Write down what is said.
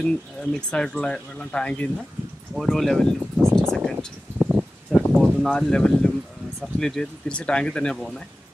Mix ആയിട്ടുള്ള വെള്ളം ടാങ്കിൽ നിന്ന് ഓരോ ലെവലിലും first, second, third, fourth 4 ലെവലിലും circulate ചെയ്ത് തിരിച്ച് ടാങ്കിൽ തന്നെ പോകുന്നത്.